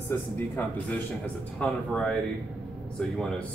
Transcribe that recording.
And decomposition has a ton of variety, so you want to